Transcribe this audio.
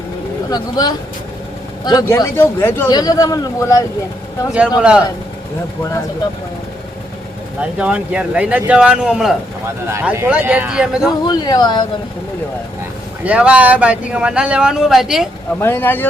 રઘુબા. જો ઘેર નહીં જવું, ઘેર જો. ઘેર જો, તમને બોલાવી ગયા. ઘેર બોલાવે. ઘેર ફોન આવ્યો. લઈ જવાનું ઘેર, લઈને જ જવાનું હમણાં. હાલ થોડા ઘેર જઈએ અમે તો. હું લેવા આવ્યો તમે? તમે લેવા આવ્યા? લેવા આવ્યા બાઈટિંગ, અમારે ના લેવાનું હોય બાઈટિંગ? અમારે ના.